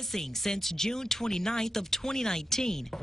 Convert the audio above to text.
Missing since June 29th of 2019.